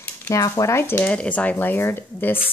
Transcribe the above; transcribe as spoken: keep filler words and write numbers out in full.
Now what I did is I layered this.